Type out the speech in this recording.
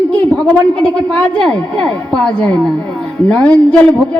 কি ভগবানকে ডেকে পাওয়া যায়? পাওয়া যায় না। নয়ন জল ভক্তি।